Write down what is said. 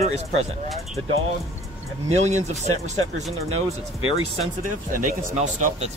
Is present. The dog have millions of scent receptors in their nose. It's very sensitive, and they can smell stuff that's